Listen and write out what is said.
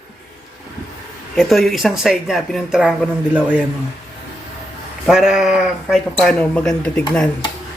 Ito yung isang side niya, pininturahan ko ng dilaw, ayan oh. Para kahit paano maganda tignan.